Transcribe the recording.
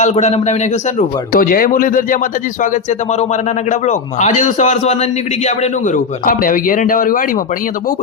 ઘોડાને બનાવી નાખ્યો સનરૂફ વાળું. તો જય મુરલીધર, જય માતાજી, સ્વાગત છે તમારો મારા નાનકડા બ્લોગમાં. આજે તો સવાર સવારના નીકળી ગયા આપણે ડુંગર ઉપર. આપણે આવી ગયા એરંડાવાળી વાડીમાં, પણ અહીંયા તો બહુ.